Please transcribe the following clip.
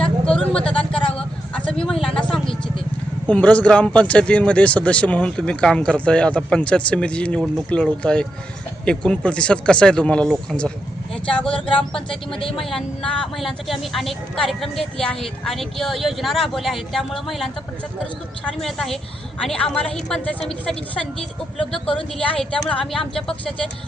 करून मतदान करावं असं मी महिलांना सांगू इच्छिते. उंब्रज ग्रामपंचायतीमध्ये सदस्य म्हणून तुम्ही काम करताय, आता पंचायत समितीची निवडणूक लढवताय, एकूण प्रतिसाद कसा आहे तुम्हाला लोकांचा? ह्याच्या अगोदर ग्रामपंचायतीमध्ये महिलांसाठी आम्ही अनेक कार्यक्रम घेतले आहेत, अनेक योजना राबवल्या आहेत. त्यामुळं महिलांचा प्रतिसाद खरंच खूप छान मिळत आहे आणि आम्हाला ही पंचायत समितीसाठी संधी उपलब्ध करून दिली आहे. त्यामुळं आम्ही आमच्या पक्षाचे